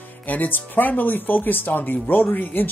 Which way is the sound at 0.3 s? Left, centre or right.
Left.